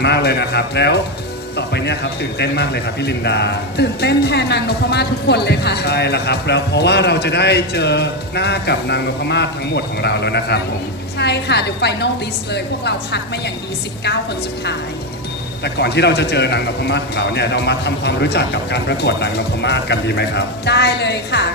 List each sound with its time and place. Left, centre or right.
0.0 s speech: left
15.6 s speech: left